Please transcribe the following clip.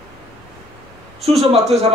순서 맡은 사람.